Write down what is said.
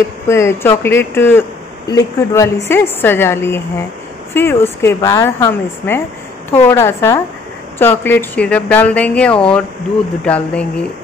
Chocolate liquid वाली से सजा लिए हैं। फिर उसके बाद हम इसमें थोड़ा सा चॉकलेट सिरप डाल देंगे और दूध डाल देंगे।